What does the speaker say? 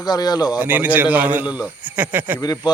അറിയാലോ, അനിയനും പറഞ്ഞതിന്റെ കാര്യമില്ലല്ലോ. ഇവരിപ്പോ.